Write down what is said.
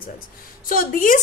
So these